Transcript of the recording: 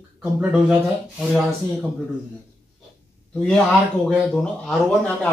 Complete हो जाता है और यहाँ से ये कंप्लीट हो जाता है। तो ये आर्क हो गया दोनों, R1 और।